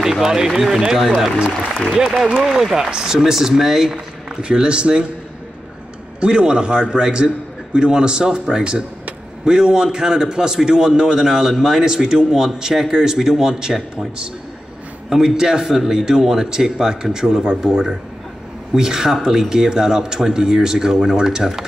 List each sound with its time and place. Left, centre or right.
0.0 s a man's voice: centre
2.4 s a man's voice: centre
3.9 s a man's voice: right
6.1 s a man's voice: right
15.0 s a man's voice: centre